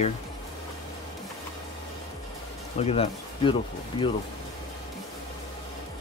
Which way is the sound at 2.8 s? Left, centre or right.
Centre.